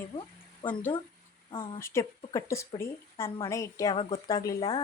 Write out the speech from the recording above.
ನೀವು ಒಂದು ಸ್ಟೆಪ್ ಕಟ್ಟಿಸ್ಬಿಡಿ. ನಾನು ಮಣೆ ಇಟ್ಟೆ, ಆವಾಗ ಗೊತ್ತಾಗಲಿಲ್ಲ.